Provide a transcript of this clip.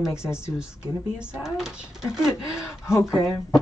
Makes sense too. It's gonna be a Sag. Okay.